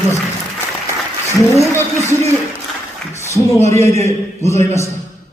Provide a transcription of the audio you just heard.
ますか。驚愕するその割合でございました。